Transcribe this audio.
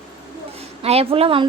আয়া পড়লাম আমরা।